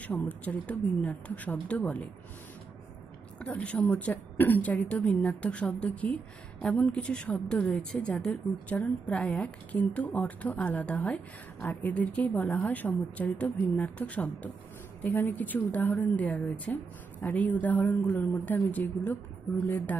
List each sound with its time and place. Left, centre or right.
0.0 s speech: left
3.3 s a woman's voice: centre